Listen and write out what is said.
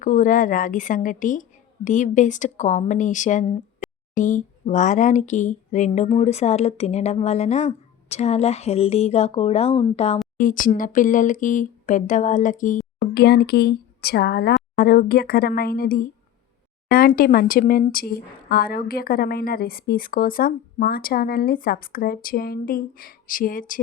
కూర రాగి సంగటి the best combination. వారానికి 2-3 సార్లు తినడం వలన చాలా హెల్తీగా కూడా ఉంటాము. ఈ చిన్నపిల్లలకి, పెద్దవాళ్ళకి ఆరోగ్యానికి చాలా ఆరోగ్యకరమైనది. ఇలాంటి మంచి మంచి ఆరోగ్యకరమైన రెసిపీస్ కోసం మా ఛానల్ని సబ్స్క్రైబ్ చేయండి, షేర్ చేయండి.